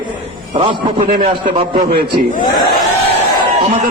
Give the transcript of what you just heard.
রাজপথে নেমে আসতে বাধ্য হয়েছি। আমাদের।